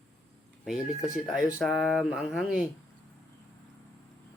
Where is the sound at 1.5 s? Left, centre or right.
Centre.